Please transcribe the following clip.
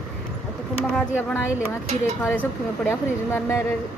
तो फिर मैं आज या बना ही लेवा, खीरे खारे सब किमे पड़्या फ्रिज में। मेरे।